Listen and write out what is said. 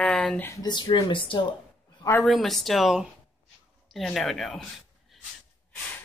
And this room is still, our room is still in a no-no.